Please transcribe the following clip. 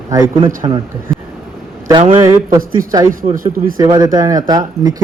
ऐकूनच छान वाटतंय. त्यामुळे 35-40 वर्ष तुम्ही सेवा देताय आणि आता निखिल.